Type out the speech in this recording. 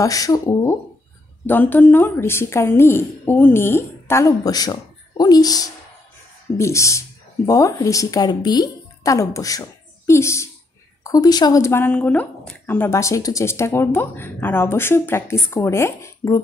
হ্রস্ব উ দন্তন্য ঋষিকার নি, উ নি তালব্যশ 19। 20। ব ঋষিকার বি তালব্যশ 20। খুবই সহজ বানানগুলো, আমরা বাসায় একটু চেষ্টা করব আর অবশ্যই প্র্যাকটিস করে গ্রুপ।